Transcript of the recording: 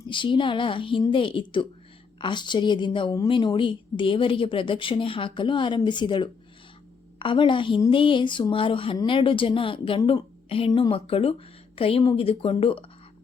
ಶೀಲಾಳ ಹಿಂದೆ ಇತ್ತು. ಆಶ್ಚರ್ಯದಿಂದ ಒಮ್ಮೆ ನೋಡಿ ದೇವರಿಗೆ ಪ್ರದಕ್ಷಿಣೆ ಹಾಕಲು ಆರಂಭಿಸಿದಳು. ಅವಳ ಹಿಂದೆಯೇ ಸುಮಾರು 12 ಜನ ಗಂಡು ಹೆಣ್ಣು ಮಕ್ಕಳು ಕೈ ಮುಗಿದುಕೊಂಡು.